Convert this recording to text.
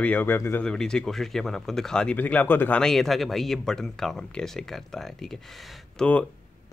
अपनी तरफ से बड़ी अच्छी कोशिश की, मैंने आपको दिखा दी। बेसिकली आपको दिखाना ये था कि भाई ये बटन काम कैसे करता है, ठीक है। तो।